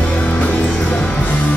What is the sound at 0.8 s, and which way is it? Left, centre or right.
Music, left.